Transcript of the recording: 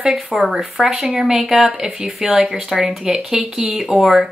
Perfect for refreshing your makeup if you feel like you're starting to get cakey or